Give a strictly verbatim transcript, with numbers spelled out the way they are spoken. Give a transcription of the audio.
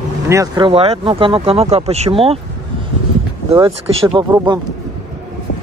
Не открывает. Ну-ка, ну-ка, ну-ка, почему? Давайте-ка сейчас попробуем.